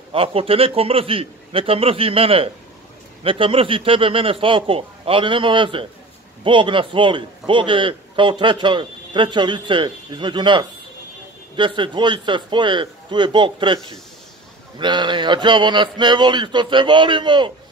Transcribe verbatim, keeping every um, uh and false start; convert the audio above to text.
Ako te neko mrzi, neka mrzi i mene. Neka mrzi tebe, mene, Slavko, ali nema veze. Bog nas voli. Bog je kao treća, treće lice između nas. Gde se dvojica spoje, tu je Bog treći. Ne, ne, a đavo nas ne voli što se volimo.